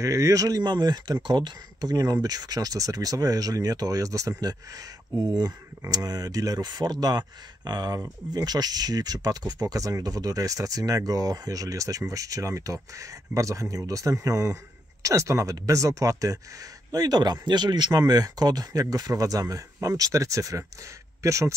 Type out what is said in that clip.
Jeżeli mamy ten kod, powinien on być w książce serwisowej, a jeżeli nie, to jest dostępny u dealerów Forda. W większości przypadków po okazaniu dowodu rejestracyjnego, jeżeli jesteśmy właścicielami, to bardzo chętnie udostępnią, często nawet bez opłaty. No i dobra, jeżeli już mamy kod, jak go wprowadzamy? Mamy cztery cyfry. Pierwszą